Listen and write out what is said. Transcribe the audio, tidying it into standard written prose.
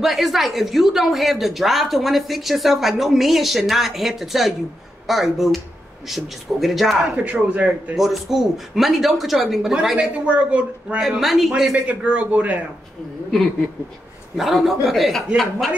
But it's like, if you don't have the drive to want to fix yourself, like, no man should not have to tell you, all right, boo, you should just go get a job. Money controls everything. Go to school. Money don't control everything, but money make the world go round. And money make a girl go down. I don't know about that. Yeah, money.